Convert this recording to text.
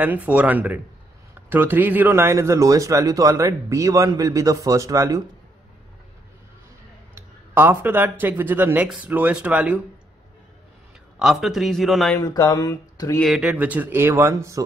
And 400. So 309 is the lowest value. So I'll write B1 will be the first value. After that, check which is the next lowest value. After 309 will come 388, which is A1. So